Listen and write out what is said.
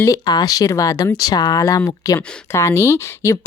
ఆశీర్వాదం చాలా ముఖ్యం. కానీ ఇప్పుడు.